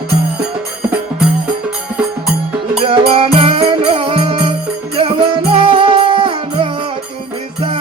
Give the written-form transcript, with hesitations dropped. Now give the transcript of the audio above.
जवानानो, जवानानो, तुम्ही.